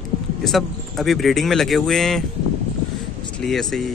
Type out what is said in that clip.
ये सब अभी ब्रीडिंग में लगे हुए हैं, इसलिए ऐसे ही।